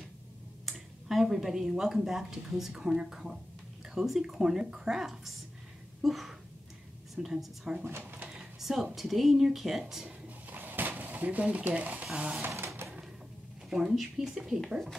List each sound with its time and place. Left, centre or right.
0.7 s a woman's voice: centre
7.8 s speech: right
8.4 s a sound: centre
8.9 s a woman's voice: centre
10.0 s a sound: right
12.0 s speech: centre
12.4 s bird: right
13.7 s a woman's voice: centre